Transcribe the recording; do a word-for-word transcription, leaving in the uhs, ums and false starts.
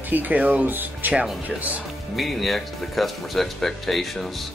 T K O's challenges? Meeting the, ex the customer's expectations.